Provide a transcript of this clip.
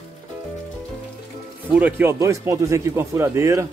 Furo aqui, ó, dois pontos aqui com a furadeira.